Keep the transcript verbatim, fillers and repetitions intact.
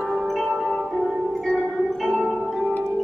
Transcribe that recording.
(no speech)